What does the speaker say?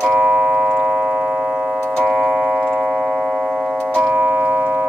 (no speech)